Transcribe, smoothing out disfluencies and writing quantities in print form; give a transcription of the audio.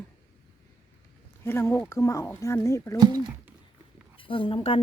เห็ดละโงกคือมาออกยามนี้ปะลุง เบิ่งนำกัน